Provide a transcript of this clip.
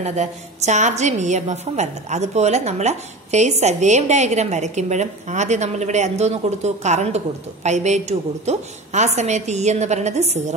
ചാർജും EMFും വരുന്നത്. അതുപോലെ നമ്മൾ face wave diagram വരയ്ക്കുമ്പോഴും ആദ്യം നമ്മളിവിടെ എന്തോന്ന് കൊടുത്തു? കറണ്ട് കൊടുത്തു, π/2 കൊടുത്തു. ആ സമയത്ത് ഇ എന്ന് പറയുന്നത് 0.